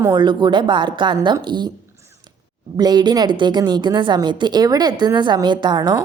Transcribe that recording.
മുകളിൽ കൂടെ ബാർക്കാന്തം ഈ ബ്ലേഡിനടുത്തേക്ക് നീക്കുന്ന സമയത്ത് എവിടെ എത്തുന്ന സമയത്താണോ